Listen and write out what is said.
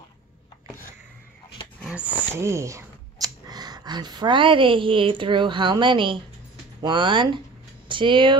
Let's see. On Friday, he threw how many? 1, 2.